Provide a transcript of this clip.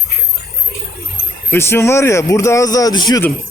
Kışın var ya, burada az daha düşüyordum.